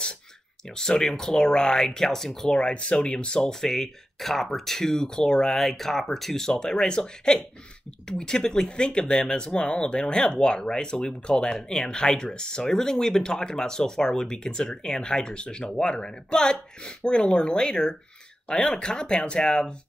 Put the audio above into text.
You know, sodium chloride, calcium chloride, sodium sulfate, copper 2 chloride, copper 2 sulfate, right? So, hey, we typically think of them as, well, they don't have water, right? So we would call that an anhydrous. So everything we've been talking about so far would be considered anhydrous. There's no water in it. But we're going to learn later, ionic compounds have